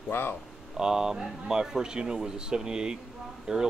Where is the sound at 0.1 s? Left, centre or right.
Left.